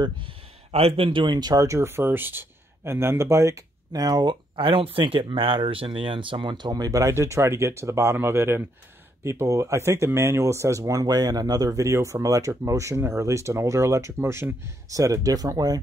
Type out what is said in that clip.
I've been doing charger first and then the bike. Now, I don't think it matters in the end, someone told me, but I did try to get to the bottom of it, and people, I think the manual says one way and another video from Electric Motion, or at least an older Electric Motion, said a different way.